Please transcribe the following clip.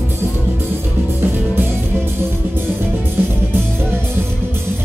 (no speech)